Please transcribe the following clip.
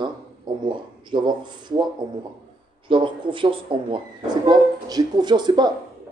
En moi. Je dois avoir foi en moi. Je dois avoir confiance en moi. C'est quoi? J'ai confiance, c'est pas.